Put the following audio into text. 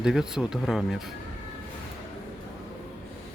900 грамів.